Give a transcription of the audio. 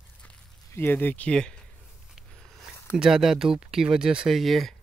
ये देखिए, ज़्यादा धूप की वजह से ये।